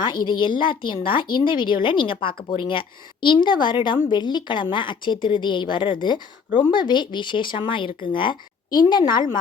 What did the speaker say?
இது எல்லாத்தையும் தான் இந்த வீடியோவில் நீங்கள் பார்க்க போகிறீங்க. இந்த வருடம் வெள்ளிக்கிழமை அட்சய திருதியை வர்றது ரொம்பவே விசேஷமாக இருக்குங்க. இந்த நாள்.